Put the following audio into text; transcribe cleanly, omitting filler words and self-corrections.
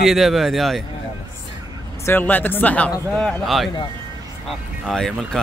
دابا هذه هاي. سير الله يعطيك الصحة. هاي هاي من.